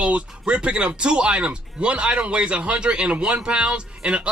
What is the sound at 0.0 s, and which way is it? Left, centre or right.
Speech, right.